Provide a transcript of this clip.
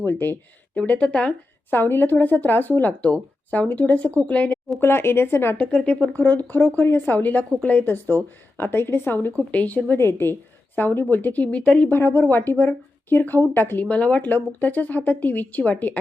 बोलते. तेवढ्यात आता सावनीला थोडासा त्रास होऊ लागतो. सावनी थोडंसं खोकला येण्याचं नाटक करते, पण खरोखर ह्या सावलीला खोकला येत असतो. आता इकडे सावनी खूप टेन्शनमध्ये येते. सावनी बोलते की मी तर ही भराभर वाटीभर खीर खाऊन टाकली, मला वाटलं मुक्ताच्याच हातात ती वीजची वाटी.